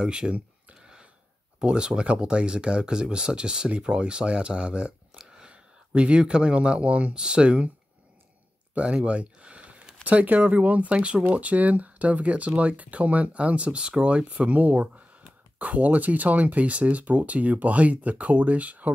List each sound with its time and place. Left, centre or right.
0.0 s speech: centre
0.7 s a sound: centre
1.6 s speech: centre
8.7 s speech: right